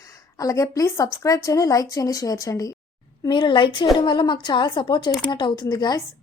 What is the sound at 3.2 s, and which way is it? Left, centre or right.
Speech, left.